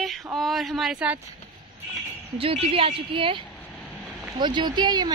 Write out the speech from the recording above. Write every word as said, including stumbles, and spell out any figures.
और हमारे साथ ज्योति भी आ चुकी है। वो ज्योति है, ये।